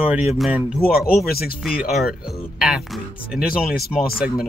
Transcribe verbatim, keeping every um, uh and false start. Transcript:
Majority of men who are over six feet are athletes, and there's only a small segment.